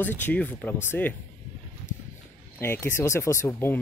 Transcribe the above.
Positivo para você é que se você fosse o bom.